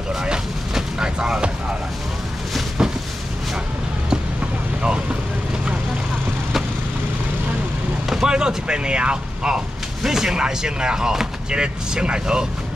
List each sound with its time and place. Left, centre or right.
0.1 s vehicle: centre
2.8 s a sound: centre
8.1 s artillery fire: centre
10.0 s speech: centre